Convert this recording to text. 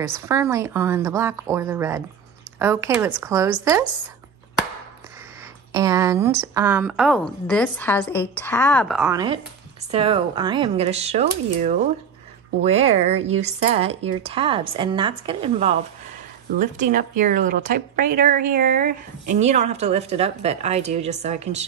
Is firmly on the black or the red. Okay, let's close this. And, oh, this has a tab on it. So I am gonna show you where you set your tabs, and that's gonna involve lifting up your little typewriter here. And you don't have to lift it up, but I do just so I can show.